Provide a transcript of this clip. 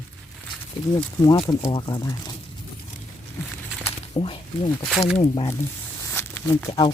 ไปยกหัวเพิ่นออกละบาดนี้ โอ้ย ยุงก็พอยุงบาดนี้ มันจะเอา